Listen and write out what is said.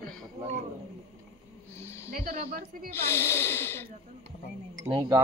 नहीं तो रबर से भी बांध दिए तो चल जाता ना। नहीं।